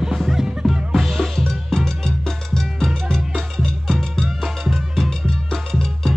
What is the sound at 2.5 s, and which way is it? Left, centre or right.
Salsa music, centre.